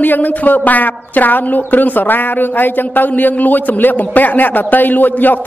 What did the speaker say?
នាងនឹងធ្វើបាបច្រើន លក់គ្រឿងសរារឿងអីចឹងទៅ នាងលួចសម្លៀកបំពាក់អ្នកដតី លួចយក។